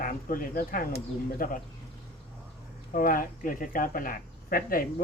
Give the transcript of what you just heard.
ตามตัวเลขแนวทางน้องบูมไปซะก่อน เพราะว่าเกิดเหตุการณ์ประหลาดแฟตได้